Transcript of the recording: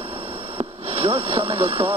Just coming across.